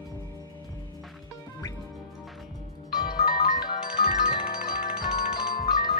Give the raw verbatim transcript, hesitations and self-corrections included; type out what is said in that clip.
(no speech)